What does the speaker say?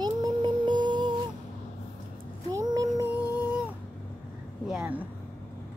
Mi, mi, mi, mi. Mi, mi, mi. Yan.